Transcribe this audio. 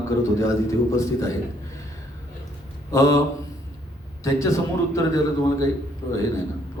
करत होते, आज इथे उपस्थित आहेत. त्यांच्यासमोर उत्तर द्यायला तुम्हाला काही हे नाही ना?